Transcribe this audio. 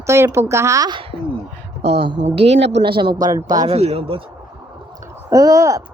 Toy pug ka ha? Oh, gina po na siya magparad-parad. But.